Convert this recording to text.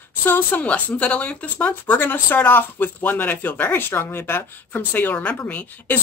So some lessons that I learned this month. We're going to start off with one that I feel very strongly about from Say You'll Remember Me, is